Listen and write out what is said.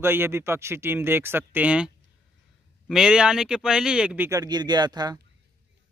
गई है विपक्षी टीम, देख सकते हैं। मेरे आने के पहले ही एक विकेट गिर गया था।